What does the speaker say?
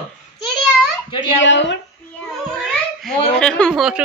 चिड़िया उड़। चिड़िया उड़। मोर। मोर।